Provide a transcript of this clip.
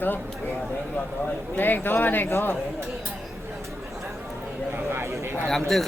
แดงต่อ แดงต่อ ดำถือ